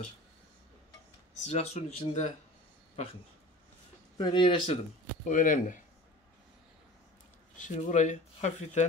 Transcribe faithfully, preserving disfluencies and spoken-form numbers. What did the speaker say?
Sıcak suyun içinde bakın. Böyle yerleştirdim. Bu önemli. Şimdi burayı hafiften.